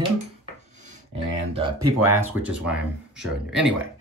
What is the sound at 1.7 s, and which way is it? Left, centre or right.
Speech, right.